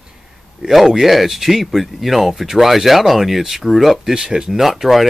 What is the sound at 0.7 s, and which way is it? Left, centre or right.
Speech, centre.